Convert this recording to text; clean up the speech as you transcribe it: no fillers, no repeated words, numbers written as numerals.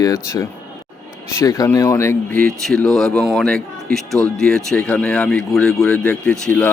দিয়েছে। সেখানে অনেক ভিড় ছিল এবং অনেক স্টল দিয়েছে। এখানে আমি ঘুরে ঘুরে দেখতেছিলাম।